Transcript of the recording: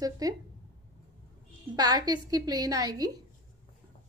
सकते हैं। बैक इसकी प्लेन आएगी।